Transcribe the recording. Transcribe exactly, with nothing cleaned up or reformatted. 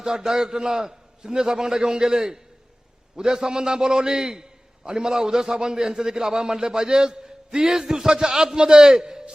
त्या डायरेक्टरना शिंदे साहेबांकडे घेऊन गेले. उदय सामंतांना बोलावली आणि मला उदय सामंत यांचे देखील आभार मानले पाहिजे. तीस दिवसाच्या आतमध्ये.